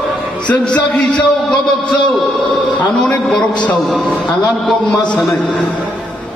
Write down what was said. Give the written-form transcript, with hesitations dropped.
Chwng chakhi chao, godok chao, ano onek borok sao, ang ani kok ma sanai.